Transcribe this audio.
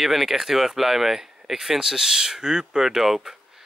Hier ben ik echt heel erg blij mee. Ik vind ze super dope.